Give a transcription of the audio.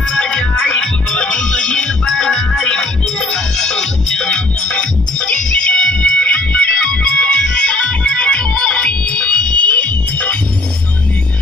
सजाइब हो दुल्हन बनाइब हो सातो जनम।